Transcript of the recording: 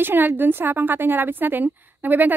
Additional dun sa pangkatay na rabbits natin, nagbebenta